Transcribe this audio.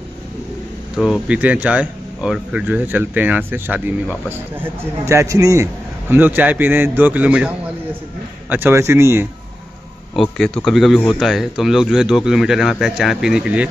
तो पीते हैं चाय और फिर जो है चलते हैं यहाँ से शादी में वापस। चाय अच्छी नहीं है, हम लोग चाय पी रहे हैं 2 किलोमीटर। अच्छा वैसी नहीं है, ओके। तो कभी-कभी होता है। तो हम लोग जो है 2 किलोमीटर यहाँ पे आए चाय पीने के लिए।